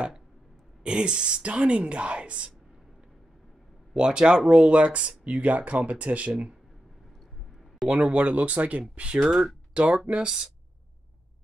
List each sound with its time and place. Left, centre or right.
0.8 s speech: centre
3.9 s speech: centre
4.5 s speech: right
7.9 s speech: right
9.3 s speech: centre
9.9 s speech: right